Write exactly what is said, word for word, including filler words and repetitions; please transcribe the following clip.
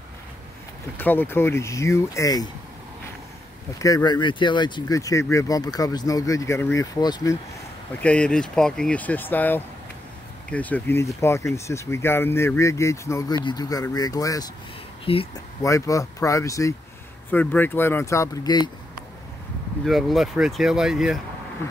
The color code is U A. Okay, right rear taillight's in good shape. Rear bumper cover's no good. You got a reinforcement. Okay, it is parking assist style. Okay, so if you need the parking assist, we got them there. Rear gate's no good. You do got a rear glass. Heat, wiper, privacy. Third brake light on top of the gate. You do have a left rear taillight here.